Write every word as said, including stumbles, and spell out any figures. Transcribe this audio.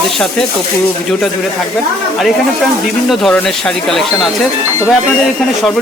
সাথে তো পুরো ভিডিওটা জুড়ে থাকবেন। আর এখানে ফ্রেন্ডস বিভিন্ন ধরনের শাড়ি কালেকশন আছে। তবে আপনাদের এখানে সর্ব